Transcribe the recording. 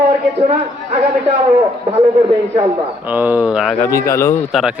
কিছু না, আগামীটা আরো ভালো করবে ইনশাআল্লাহ। ও, আগামীকালও তারা।